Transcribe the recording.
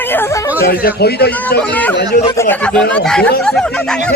자, 이제 거의 다 입장이 완료된 것 같은데요. 노란색 팀.